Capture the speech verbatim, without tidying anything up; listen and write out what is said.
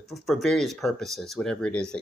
for, for various purposes, whatever it is that